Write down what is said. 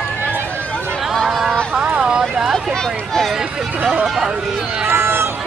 Uh-huh, that's a great place to throw a party. Yeah.